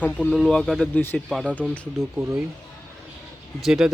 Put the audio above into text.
সম্পূর্ণ লোহা কাঠের দুই সেট পাটাতন শুধু করই, যেটা।